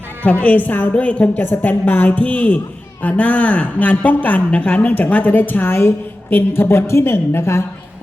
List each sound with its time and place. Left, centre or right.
0.4 s speech: left
1.5 s a woman's voice: left